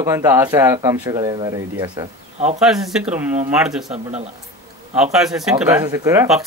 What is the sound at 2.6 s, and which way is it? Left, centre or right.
Speech, centre.